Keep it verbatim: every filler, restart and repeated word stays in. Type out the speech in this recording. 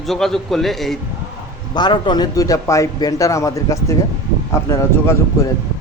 যোগাযোগ করলে এই বারো টনের দুইটা পাইপ বেন্টার আমাদের কাছ থেকে আপনারা যোগাযোগ করে।